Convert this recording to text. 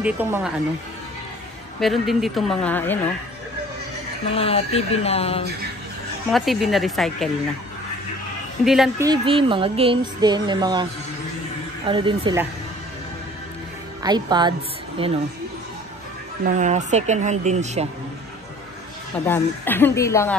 Dito mga ano. Meron din dito mga, ayan oh, mga TV na recycle na. Hindi lang TV, mga games din, may mga ano din sila. iPads, you know. Mga second hand din siya. Madami. Hindi lang.